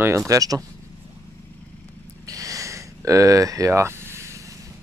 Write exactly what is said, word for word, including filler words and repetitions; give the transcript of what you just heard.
Neu Entrester. Äh, ja.